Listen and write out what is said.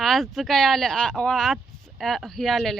आज काय आलं, आज हे आलेलं.